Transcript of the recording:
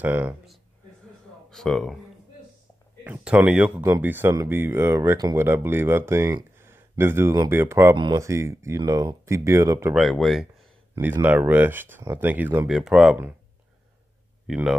Times. So Tony Yoka gonna be something to be reckoned with, I believe. I think this dude's gonna be a problem once he, you know, he build up the right way and he's not rushed. I think he's gonna be a problem. You know.